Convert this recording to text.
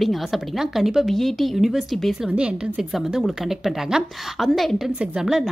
அப்படிங்க ஆசைப்பட்டீங்கன்னா கண்டிப்பாக விஐடி யூனிவர்சிட்டி பேஸில் வந்து என்ட்ரன்ஸ் எக்ஸாம் வந்து உங்களுக்கு கண்டக்ட் பண்ணுறாங்க. அந்த என்ட்ரன்ஸ் எக்ஸாமில்.